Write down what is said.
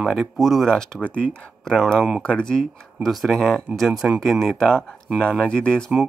हमारे पूर्व राष्ट्रपति प्रणब मुखर्जी, दूसरे हैं जनसंघ के नेता नानाजी देशमुख।